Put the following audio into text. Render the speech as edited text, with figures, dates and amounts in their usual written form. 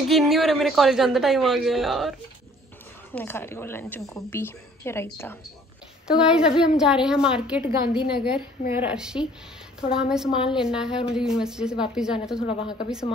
यकीन नहीं हो रहा, मेरे कॉलेज जाने का टाइम आ गया यार। मैं खा रही हूँ लंच, गोभी रायता। तो गाइस अभी हम जा रहे हैं मार्केट गांधीनगर, मैं और अर्शी। थोड़ा हमें सामान लेना है और मुझे यूनिवर्सिटी से वापस जाना है, तो थोड़ा वहाँ का भी सामान।